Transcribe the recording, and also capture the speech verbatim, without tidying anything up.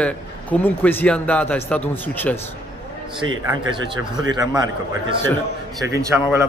Comunque sia andata, è stato un successo. Sì, anche se c'è un po' di rammarico, perché se, se vinciamo quella